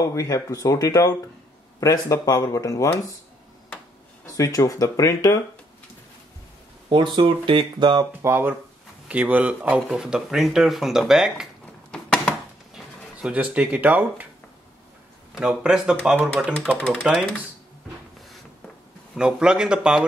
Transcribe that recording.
We have to sort it out. Press the power button once, switch off the printer. Also take the power cable out of the printer from the back. So just take it out. Now press the power button couple of times. Now plug in the power